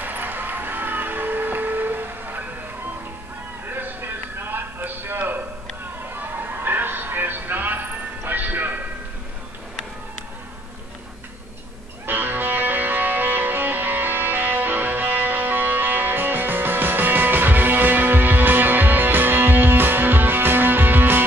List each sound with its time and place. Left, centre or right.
0.0 s vehicle: right
3.6 s a sound: right
8.3 s music: right
12.1 s music: right